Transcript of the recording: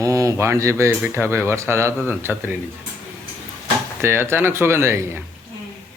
હું, ભાણજીભાઈ, પીઠાભાઈ, વરસાદ આવતો હતો ને છત્રી નીચે, તે અચાનક સુગંધ આવી અહીંયા.